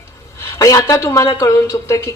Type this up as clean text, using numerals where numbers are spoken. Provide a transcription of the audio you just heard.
आणि आता तुम्हाला कळून चुकतं की.